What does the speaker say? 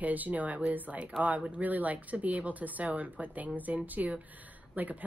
Because, you know, I was like, oh, I would really like to be able to sew and put things into like a